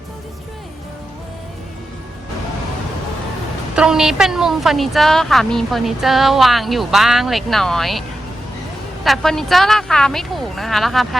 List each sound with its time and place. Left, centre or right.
3.8 s a woman's voice: centre
9.0 s a woman's voice: centre